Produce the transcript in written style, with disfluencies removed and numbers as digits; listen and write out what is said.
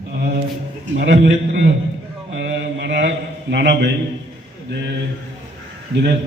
મારા મિત્ર, મારા નાના ભાઈ જે દિનેશ.